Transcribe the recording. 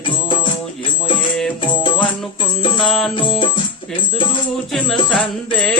ఏమో ఏమో అనుకున్నాను, ఎందు చూచిన సందే.